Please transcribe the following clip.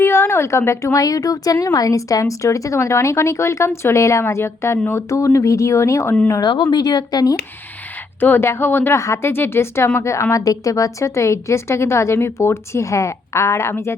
Everyone, welcome back to my YouTube channel Malini's time স্টোরিতে তোমাদের অনেক অনেক welcome. চলে এলাম আজ একটা নতুন ভিডিও নিয়ে, অন্যরকম ভিডিও একটা নিয়ে। তো দেখো বন্ধুরা, হাতে যে ড্রেসটা আমার দেখতে পাচ্ছ, তো এই ড্রেসটা কিন্তু আজ আমি পরছি। হ্যাঁ, আর আমি যা